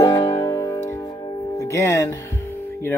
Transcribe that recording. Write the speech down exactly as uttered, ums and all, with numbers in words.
Again, you know,